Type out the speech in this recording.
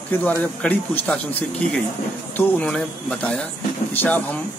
के द्वारा जब कड़ी पूछताछ उनसे की गई तो उन्होंने बताया कि साहब हम